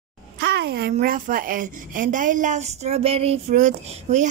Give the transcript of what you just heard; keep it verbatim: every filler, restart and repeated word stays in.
Hi, I'm Raphael and I love strawberry fruit. We